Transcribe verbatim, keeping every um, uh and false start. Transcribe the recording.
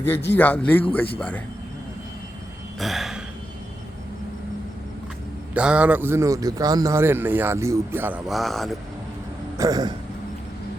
ကယ်ကြီးတာလေးခုပဲရှိပါတယ်ဒါကတော့ဦးဇင်းတို့ဒီကားနားတဲ့နေရာလေးကိုပြတာပါလို့။